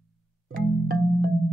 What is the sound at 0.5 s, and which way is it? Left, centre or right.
Marimba, right.